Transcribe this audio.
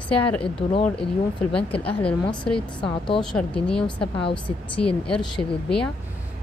سعر الدولار اليوم في البنك الأهلي المصري 19 جنيه و67 قرش للبيع.